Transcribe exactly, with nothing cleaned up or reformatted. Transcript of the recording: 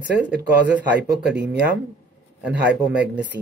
It causes hypokalemia and hypomagnesemia.